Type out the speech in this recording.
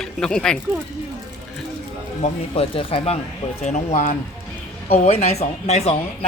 น้องแหวง บล็อกนี้เปิดเจอใครบ้าง เปิดเจอน้องวาน โอ้ยนายสองนายสอง